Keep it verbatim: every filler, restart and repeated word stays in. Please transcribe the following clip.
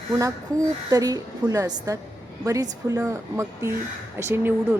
पुन्हा खूप तरी फुलं असतात, बरीच फुलं मग ती अशी निवडून.